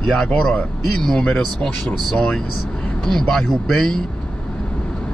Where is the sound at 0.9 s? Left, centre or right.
Centre.